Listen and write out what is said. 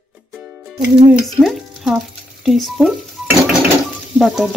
अभी मैं इसमें half teaspoon butter.